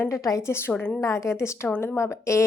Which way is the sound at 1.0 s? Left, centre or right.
Left.